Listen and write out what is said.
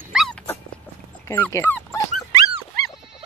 Gotta get.